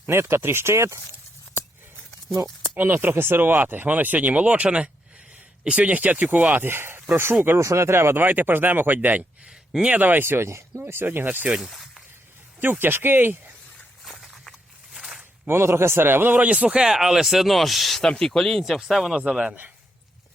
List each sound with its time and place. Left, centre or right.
0.1 s speech: right
2.7 s speech: right
6.7 s a man's voice: right
7.6 s speech: right
8.2 s a man's voice: right
11.0 s a man's voice: right
11.6 s a sound: centre
12.8 s a man's voice: right
14.0 s a sound: centre
15.4 s a man's voice: right; by 16.9 s centre
16.9 s speech: centre
18.1 s speech: centre
19.2 s speech: centre